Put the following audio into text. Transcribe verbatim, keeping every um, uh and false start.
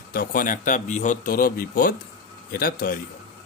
তখন একটা বৃহত্তর বিপদ এটা তৈরি হবে।